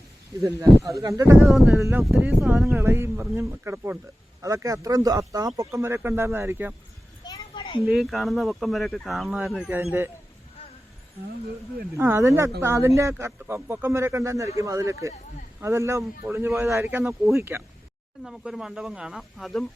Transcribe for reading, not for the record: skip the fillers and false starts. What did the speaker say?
ഇതെല്ലാം അത് കണ്ടിട്ടങ്ങനെ തോന്നുന്നു. ഇതെല്ലാം ഒത്തിരി സാധനങ്ങൾ ഇളകിയും പറഞ്ഞും കിടപ്പുണ്ട്. അതൊക്കെ അത്രയും ആ പൊക്കം വരെയൊക്കെ ഉണ്ടായിരുന്നതായിരിക്കാം. ഈ കാണുന്ന പൊക്കം വരെയൊക്കെ കാണുമായിരുന്നായിരിക്കും അതിന്റെ. അതിന്റെ പൊക്കം വരെയൊക്കെ ഉണ്ടായിരുന്നായിരിക്കും അതിലൊക്കെ. അതെല്ലാം പൊളിഞ്ഞു പോയതായിരിക്കാം നമുക്ക് ഊഹിക്കാം. നമുക്കൊരു മണ്ഡപം കാണാം. അതും.